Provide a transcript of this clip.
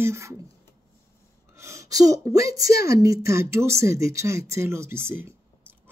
Careful. So wetin Anita Joseph dey try tell us be say.